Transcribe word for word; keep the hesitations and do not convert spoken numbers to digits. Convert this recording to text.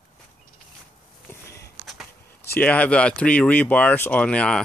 See, I have uh, three rebars on uh,